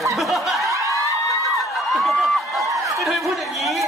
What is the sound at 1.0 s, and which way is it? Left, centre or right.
Crowd, left.